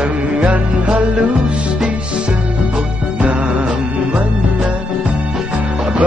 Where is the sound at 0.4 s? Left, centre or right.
Right.